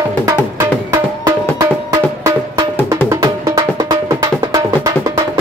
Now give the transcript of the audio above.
(no speech)